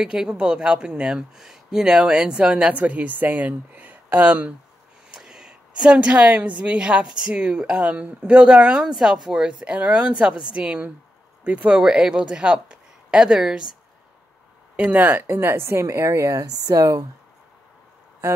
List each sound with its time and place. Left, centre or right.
0.0 s speech: centre; by 4.5 s right
5.1 s a sound: centre
5.9 s a woman's voice: right
7.1 s a woman's voice: centre
8.9 s a woman's voice: centre; by 11.8 s right
11.8 s speech: centre
14.8 s a woman's voice: right